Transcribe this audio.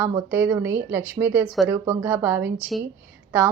ముత్తైదువుని లక్ష్మీదేవి స్వరూపంగా భావించి.